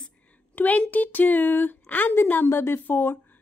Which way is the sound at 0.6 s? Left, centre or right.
Left.